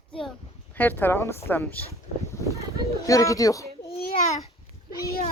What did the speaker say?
Her tarafın ıslanmış. Yürü gidiyor. Ya. Ya.